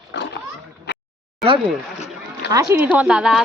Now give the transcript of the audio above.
আসেনি তোমার দাদা।